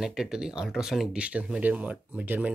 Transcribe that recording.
Connected to the ultrasonic distance measurement.